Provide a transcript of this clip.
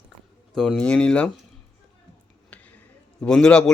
তো নিয়ে নিলাম বন্ধুরা।